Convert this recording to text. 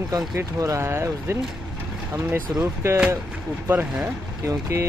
Concrete हो रहा है उस दिन हम इस रूफ के ऊपर हैं, क्योंकि।